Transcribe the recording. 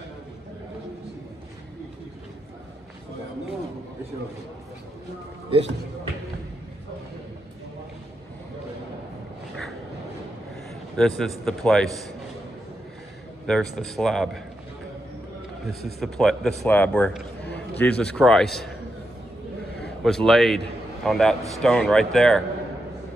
This is the place. There's the slab. This is the slab where Jesus Christ was laid on that stone right there.